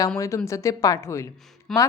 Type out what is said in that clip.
त्यामुळे तुमचं ते पाठ होईल. मास.